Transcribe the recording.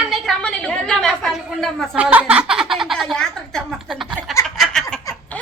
రమ్మని. పనుకుండమ్మా చాలు, ఇంకా యాత్రకు తెమ్మంటుంది.